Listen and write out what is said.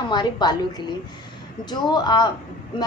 हमारे बालों के लिए। जो मैं।